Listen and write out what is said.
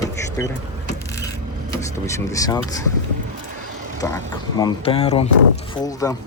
4, 180. Так, Монтеро, Фулда.